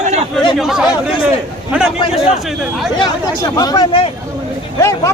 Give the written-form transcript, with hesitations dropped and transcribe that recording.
ಅಣ್ಣ, ನಿಮ್ಗೆ ಎಷ್ಟು ವರ್ಷ ಇದೆ?